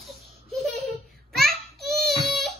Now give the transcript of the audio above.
Becky.